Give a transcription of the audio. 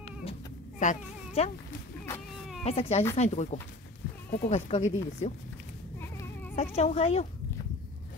さきちゃん。はい、さきちゃん、アジサイのとこ行こう。ここが日陰でいいですよ。さきちゃん、おはよう。